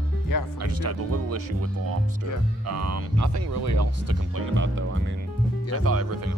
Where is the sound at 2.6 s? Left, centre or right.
Right.